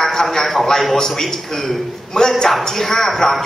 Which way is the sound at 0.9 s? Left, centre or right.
Centre.